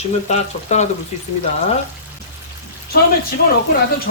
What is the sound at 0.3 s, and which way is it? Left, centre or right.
Speech, left.